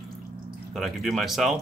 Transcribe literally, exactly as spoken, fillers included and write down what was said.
that I can do myself.